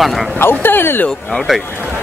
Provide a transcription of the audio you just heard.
ഔട്ടായില്ലല്ലോ. ഔട്ടായി.